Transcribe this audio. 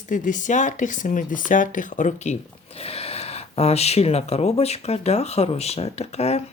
60-х, 70-х років. Щільна коробочка, да, хорошая такая.